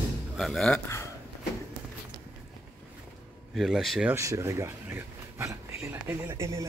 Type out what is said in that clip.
Voilà. Je la cherche, regarde, regarde. Voilà, elle est là, elle est là, elle est là.